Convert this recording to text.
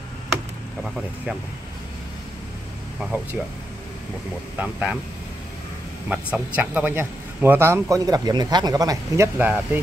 Các bác có thể xem này. Hoa hậu chưa? 1188 mặt sóng trắng các bác nhá. 188 có những cái đặc điểm này khác này các bác này. Thứ nhất là cái